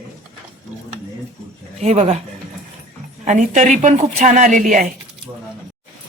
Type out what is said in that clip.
हे बघा, आणि तरी पण खूप छान आलेली आहे.